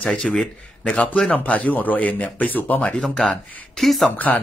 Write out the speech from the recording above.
ใช้ชีวิตนะครับเพื่อนำพาชีวิตของเราเองเนี่ยไปสู่เป้าหมายที่ต้องการที่สำคัญ